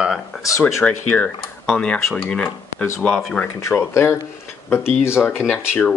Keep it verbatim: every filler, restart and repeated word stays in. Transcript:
Uh, switch right here on the actual unit as well if you want to control it there. But these uh, connect here.